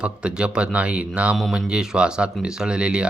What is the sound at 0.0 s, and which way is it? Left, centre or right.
Speech, right.